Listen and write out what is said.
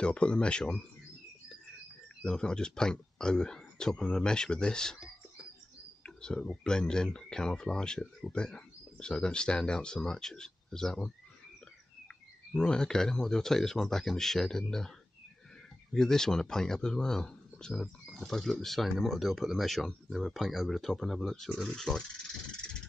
I'll put the mesh on, then I think I'll just paint over top of the mesh with this, so it will blend in, camouflage it a little bit, so it don't stand out so much as that one. Right, okay, then what I'll do, I'll take this one back in the shed and we'll give this one a paint up as well. So they both look the same. Then what I'll do, I'll put the mesh on, then we'll paint over the top and have a look, see what it looks like.